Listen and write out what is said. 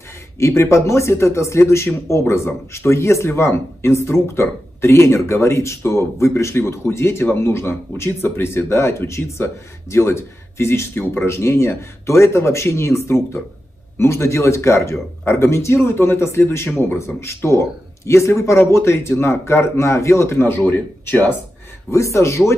И преподносит это следующим образом, что если вам инструктор, тренер говорит, что вы пришли вот худеть и вам нужно учиться приседать, учиться делать физические упражнения, то это вообще не инструктор. Нужно делать кардио. Аргументирует он это следующим образом, что если вы поработаете на велотренажере час, вы сожжете